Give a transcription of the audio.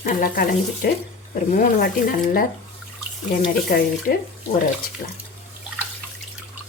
நல்லா களைஞ்சிட்டு ஒரு 3 வாட்டி நல்லா இதேமாதிரி கழுவிட்டு ஊற வச்சுக்கலாம்.